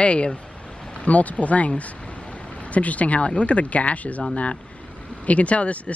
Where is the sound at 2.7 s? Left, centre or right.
Left.